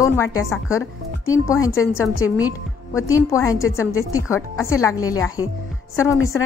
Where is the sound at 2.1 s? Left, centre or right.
Left.